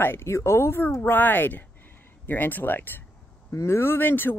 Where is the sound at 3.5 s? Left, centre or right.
Left.